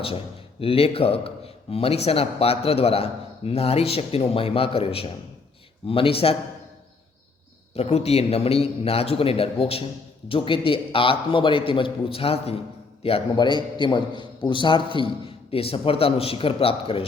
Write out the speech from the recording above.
છે. લેખક મનીષાના પાત્ર દ્વારા નારી શક્તિનો મહિમા કર્યો છે. મનીષા પ્રકૃતિએ નમણી, નાજુક અને ડરપોક છે. જો કે તે આત્મબળે તેમજ પુરુષાર્થથી તે સફળતાનું શિખર પ્રાપ્ત કરે.